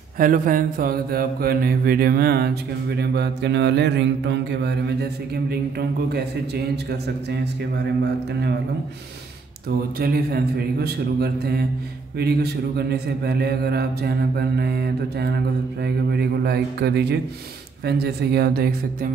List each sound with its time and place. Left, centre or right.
0.2 s speech: right
3.0 s mantra: right
9.9 s speech: right
15.8 s mantra: right
17.8 s speech: right